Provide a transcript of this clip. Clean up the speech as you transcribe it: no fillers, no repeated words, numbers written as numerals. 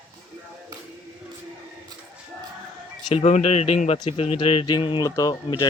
শিল্প meter reading বা three phase meter reading মূলত মিটার।